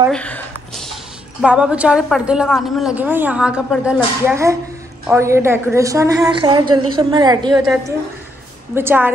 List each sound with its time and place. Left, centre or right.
0.1 s a sound: centre
1.4 s a woman's voice: centre
7.6 s a woman's voice: centre